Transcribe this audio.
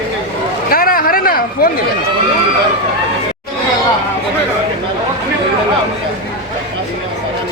Nana హరేనా phone.